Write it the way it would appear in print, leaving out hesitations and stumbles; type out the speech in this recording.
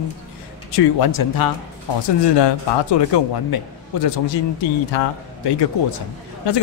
去完成它，哦，甚至呢把它做得更完美，或者重新定义它的一个过程。那这个。